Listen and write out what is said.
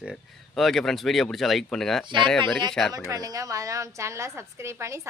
சரி, okay friends, video பிடிச்சா like பண்ணுங்கள், நிறைய பேருக்கு ஷேர் பண்ணுங்க. மறக்காம சேனலை சப்ஸ்கிரைப் பண்ணி.